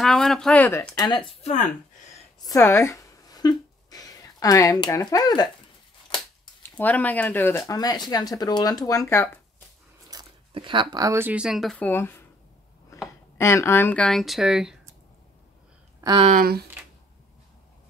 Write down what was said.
I want to play with it, and it's fun. So I am going to play with it. What am I going to do with it? I'm actually going to tip it all into one cup, the cup I was using before, and I'm going to